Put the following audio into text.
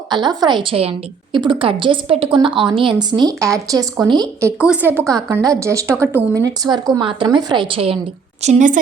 అలా ఫ్రై చేయండి. ఇప్పుడు కట్ చేసి పెట్టుకున్న ఆనియన్స్ని యాడ్ చేసుకొని ఎక్కువసేపు కాకుండా జస్ట్ ఒక 2 మినిట్స్ వరకు మాత్రమే ఫ్రై చేయండి. చిన్న.